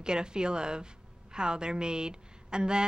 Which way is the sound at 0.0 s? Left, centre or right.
Right.